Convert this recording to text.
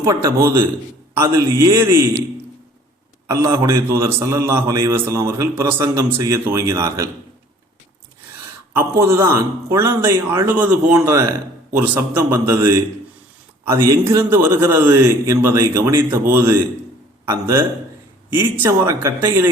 முற்பட்ட போது அதில் ஏறி அல்லாஹுடைய தூதர் ஸல்லல்லாஹு அலைஹி வஸல்லம் அவர்கள் பிரசங்கம் செய்ய துவங்கினார்கள். அப்போதுதான் குழந்தை அழுவது போன்ற ஒரு சப்தம் வந்தது. அது எங்கிருந்து வருகிறது என்பதை கவனித்த போது அந்த ஈச்சமரக் கட்டையிலே.